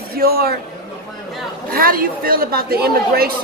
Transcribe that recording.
How do you feel about the immigration?